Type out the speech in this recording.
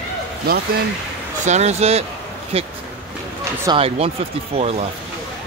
Nothing. Centers it. Kicked inside. 1:54 left.